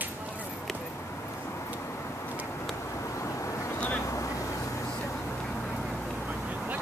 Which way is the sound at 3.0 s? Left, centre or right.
Left.